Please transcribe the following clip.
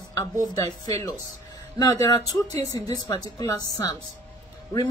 above thy fellows. Now, there are two things in this particular Psalms.